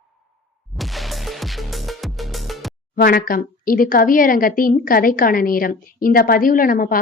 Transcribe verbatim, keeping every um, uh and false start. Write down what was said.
வணக்கம். இது கவியரங்கத்தின் கதைக்கான நேரம். இந்த பதிவுல நம்ம.